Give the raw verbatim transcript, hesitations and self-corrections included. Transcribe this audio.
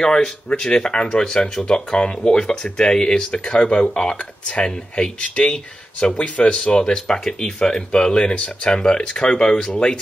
Guys, Richard here for Android Central dot com. What we've got today is the Kobo Arc ten H D. So we first saw this back at I F A in Berlin in September. It's Kobo's latest